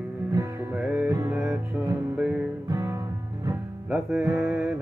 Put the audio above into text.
We met and had some beers. Nothing.